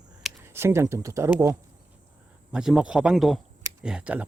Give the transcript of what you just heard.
생장점도 자르고 마지막 화방도, 예, 잘라.